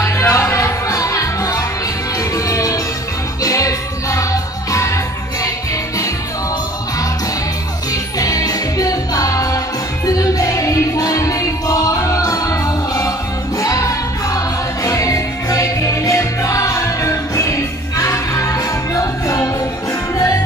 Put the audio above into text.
That's what I want you to do. This love has taken its toll on me. She said goodbye too many times before. Her heart is breaking in front of me. I have no choice.